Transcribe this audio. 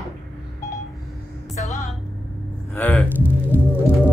So long. Evet.